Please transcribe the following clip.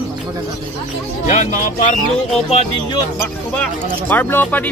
Yan, mga Parblo Opa Dilute, back to back. Parblo pa.